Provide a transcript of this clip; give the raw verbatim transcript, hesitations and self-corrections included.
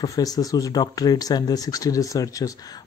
Professors whose doctorates and the sixteen researchers.